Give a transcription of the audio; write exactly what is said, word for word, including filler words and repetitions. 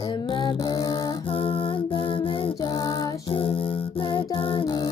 እመብርሃን በምልጃሽ መድኃኒት።